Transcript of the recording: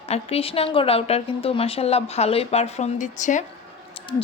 আর কৃষ্ণাঙ্গ রাউটার কিন্তু মাশাআল্লাহ ভালোই পারফর্ম দিচ্ছে।